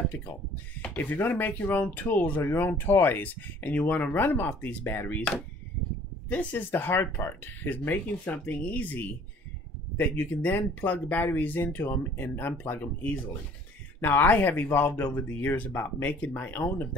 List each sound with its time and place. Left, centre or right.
0.8 s speech: left
6.3 s speech: left